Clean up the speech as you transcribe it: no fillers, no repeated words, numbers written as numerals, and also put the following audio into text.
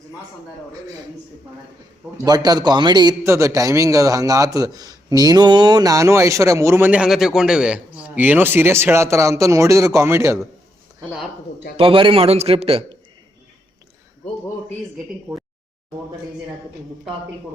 Mass ಅಂದಾರ ಅವರು, ಅದನ್ನ ಸ್ಕಿಪ್ ಮಾಡಕ್ಕೆ. ಬಟ್ ಅದು ಕಾಮಿಡಿ ಇತ್ತದು, ಟೈಮಿಂಗ್ ಅದು ಹಂಗೆ ಆತದ. ನೀನು, ನಾನು, ಐಶ್ವರ್ಯ ಮೂರು ಮಂದಿ ಹಂಗೆ ತಿಳ್ಕೊಂಡೇವೆ, ಏನೋ ಸೀರಿಯಸ್ ಹೇಳತ್ತಾರ ಅಂತ. ನೋಡಿದ್ರೆ ಕಾಮಿಡಿ ಅದು. ಅಲ್ಲ, ಆರ್ತದ ಹೋಗಿ. ಬಾರಿ ಮಾಡೋನ್ script. Go, go, tea is getting cold. More the days ಏನಾಗ್ತೈತಿ, ಮುಟ್ಟಾಕಿ.